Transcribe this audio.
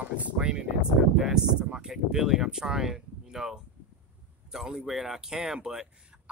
I'm explaining it to the best of my capability. I'm trying, you know, the only way that I can, but